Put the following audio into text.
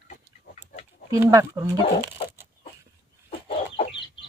तीन भाग करून घेते.